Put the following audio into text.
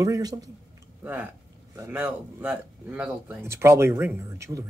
Or something? That metal thing. It's probably a ring or jewelry.